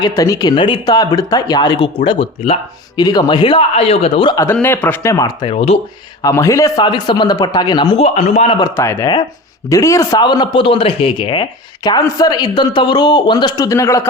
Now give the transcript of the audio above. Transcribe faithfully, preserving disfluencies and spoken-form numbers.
ತನಿಖೆ ನಡೀತಾ ಬಿಡ್ತಾ ಯಾರಿಗೂ ಕೂಡ ಗೊತ್ತಿಲ್ಲ. ಇದೀಗ ಮಹಿಳಾ ಆಯೋಗದವರು ಅದನ್ನೇ ಪ್ರಶ್ನೆ ಮಾಡ್ತಾ ಇರೋದು. ಆ ಮಹಿಳೆ ಸಾವಿಗೆ ಸಂಬಂಧಪಟ್ಟ ಹಾಗೆ ನಮಗೂ ಅನುಮಾನ ಬರ್ತಾ ಇದೆ. ದಿಢೀರ್ ಸಾವನ್ನಪ್ಪೋದು ಅಂದ್ರೆ ಹೇಗೆ? ಕ್ಯಾನ್ಸರ್ ಇದ್ದಂಥವರು ಒಂದಷ್ಟು ದಿನಗಳ.